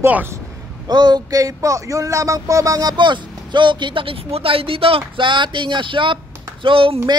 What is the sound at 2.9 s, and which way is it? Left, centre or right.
Speech, right.